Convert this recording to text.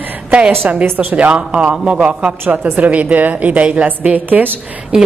Teljesen biztos, hogy a maga a kapcsolat az rövid ideig lesz békés.